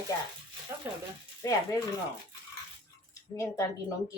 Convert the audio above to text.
จ้ะ แซ่บเลย แซ่บเลยพี่น้อง เมี่ยงตาลกินนม